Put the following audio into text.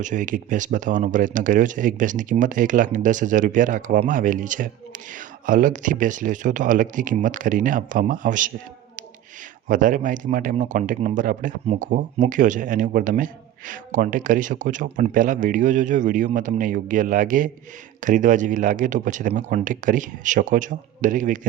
છો. એક એક ભેંસ બતાવવાનો પ્રયત્ન કર્યો છે. એક ભેંસની કિંમત 1,10,000 રૂપિયા રાખવામાં આવેલી છે. અલગથી ભેંસ લેશો તો અલગથી કિંમત કરીને આપવામાં આવશે. વધારે માહિતી માટે એમનો કોન્ટેક નંબર આપણે મૂક્યો છે, એની ઉપર તમે કોન્ટેક કરી શકો છો. પણ પહેલાં વિડીયો જોજો, વિડીયોમાં તમને યોગ્ય લાગે, ખરીદવા જેવી લાગે તો પછી તમે કોન્ટેક કરી શકો છો. દરેક વ્યક્તિ.